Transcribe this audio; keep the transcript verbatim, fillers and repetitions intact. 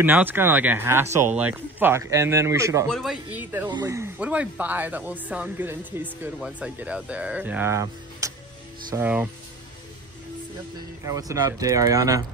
Now it's kind of like a hassle, like fuck. And then we like, should. What do I eat that will like? What do I buy that will sound good and taste good once I get out there? Yeah. So. Yeah, what's an update, Ariana?